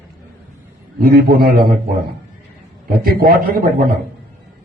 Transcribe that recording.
మిగిలిపోయిన వాళ్ళందరికీ కూడా ప్రతి క్వార్టర్కి పెట్టమన్నారు.